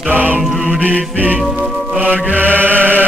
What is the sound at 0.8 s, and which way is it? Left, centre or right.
Music, right.